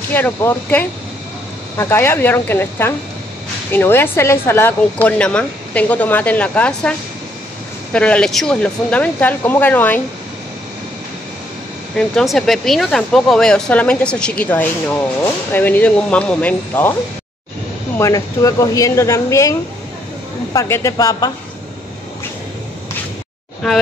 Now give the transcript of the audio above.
Quiero porque acá ya vieron que no están. Y no voy a hacer la ensalada con col nada más. Tengo tomate en la casa. Pero la lechuga es lo fundamental. ¿Cómo que no hay? Entonces pepino tampoco veo. Solamente esos chiquitos ahí. No, he venido en un mal momento. Bueno, estuve cogiendo también un paquete de papas. A